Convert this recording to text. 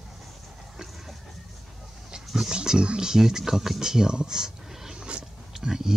These two cute cockatiels are